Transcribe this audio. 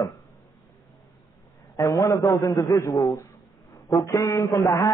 And one of those individuals who came from the